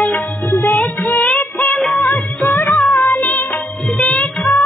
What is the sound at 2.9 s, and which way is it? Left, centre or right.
Music, left.